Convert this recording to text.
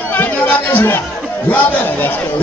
Yu abi en.